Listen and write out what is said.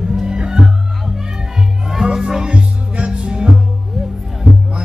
I come from east of Gatineau.